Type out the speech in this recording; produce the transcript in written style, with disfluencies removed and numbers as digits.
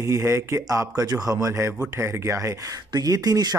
है कि आपका जो हमल है वो ठहर गया है। तो ये थी निशान।